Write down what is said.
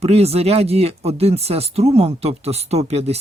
При заряді 1С струмом, тобто 150